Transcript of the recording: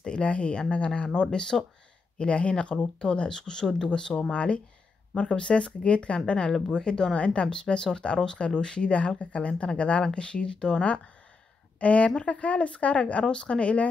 Ilaahay annagana hanoo dhiso, Ilaahayna qaluubtooda ha isku soo duga Soomaali. Marka basbaaska geedkan dhanaa la buuxi doonaa. Intaan basbaas horta arooskaa loo shiidaa, halka kaleentana gadaalan ka shiidi doonaa. Marka kaaliska arag arooskana Ilaahay.